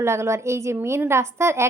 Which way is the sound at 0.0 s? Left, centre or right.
Right.